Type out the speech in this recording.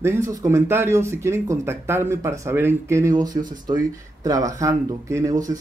Dejen sus comentarios si quieren contactarme para saber en qué negocios estoy trabajando, qué negocios.